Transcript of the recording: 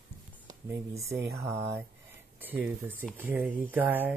Maybe say hi to the security guard.